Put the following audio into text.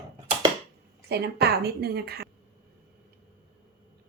ใส่น้ำเปล่านิดนึงนะคะ